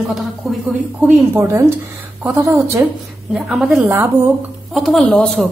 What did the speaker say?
কথাটা খুবই খুবই খুবই ইম্পর্ট্যান্ট। কথাটা হচ্ছে যে আমাদের লাভ হোক অথবা লস হোক।